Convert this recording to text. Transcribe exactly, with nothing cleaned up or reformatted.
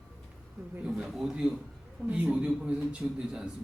이거 뭐야? 오디오 이 오디오 포맷은 지원되지 않습니다.